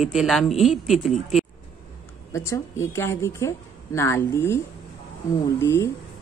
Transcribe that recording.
लामी ई तितली। बच्चों ये क्या है देखिए, नाली, मूली।